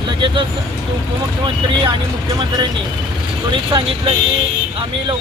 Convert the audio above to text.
लगेचच उपमुख्यमंत्री आणि मुख्यमंत्र्यांनी त्वरित सांगितलं की आम्ही.